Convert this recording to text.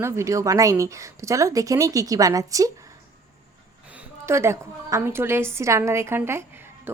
Video বানাইনি। তো চলো দেখে নিই কী কী বানাচ্ছি। তো দেখো আমি চলে এসেছি রান্নার এখানটায়। তো।